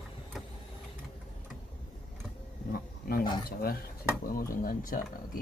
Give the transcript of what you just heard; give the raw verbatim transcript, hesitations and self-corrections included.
No, no engancha. A ver si podemos enganchar aquí.